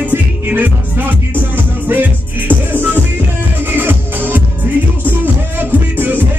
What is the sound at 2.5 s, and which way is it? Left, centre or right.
Music, right.